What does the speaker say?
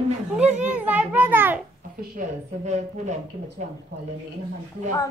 This is my brother. Official Civil Pu Lawmkima chuan khuallian niin a hmanpui a.